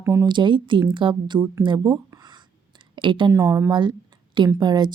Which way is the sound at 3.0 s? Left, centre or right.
Right.